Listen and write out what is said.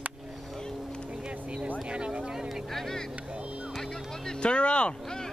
Yeah, see, they're standing together. Turn around.